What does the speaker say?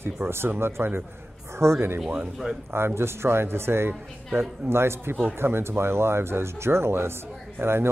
Person. I'm not trying to hurt anyone. Right. I'm just trying to say that nice people come into my lives as journalists, and I know.